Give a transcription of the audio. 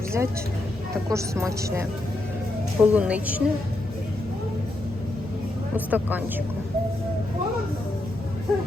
Взяти також смачне. Полуничне у стаканчику.